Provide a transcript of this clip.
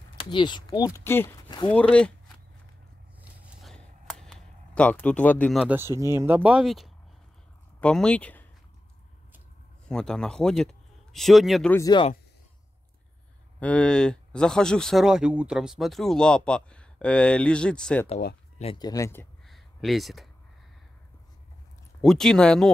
Есть утки, куры. Так, тут воды надо сегодня им добавить. Помыть. Вот она ходит. Сегодня, друзья, захожу в сарай утром, смотрю, лапа лежит с этого. Гляньте, гляньте, лезет. Утиная ножка.